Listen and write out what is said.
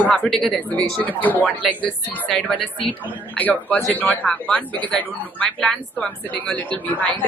You have to take a reservation if you want like the seaside wala seat. I of course did not have one because I don't know my plans, so I'm sitting a little behind.